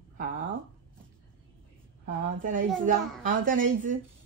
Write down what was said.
好，好，再来一只啊！好，再来一只。